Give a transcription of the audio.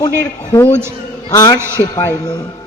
খোঁজ আর সে পায়নি।